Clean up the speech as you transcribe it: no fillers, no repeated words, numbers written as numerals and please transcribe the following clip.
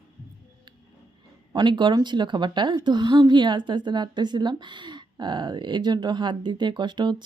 অনেক গরম ছিল খাবারটা, তো আমি আস্তে আস্তে নাড়তেছিলাম, এই জন্য হাত দিতে কষ্ট হচ্ছে।